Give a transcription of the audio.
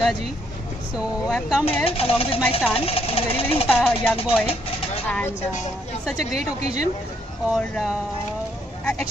Ji. So I've come here along with my son. He's a very, very young boy, and it's such a great occasion. और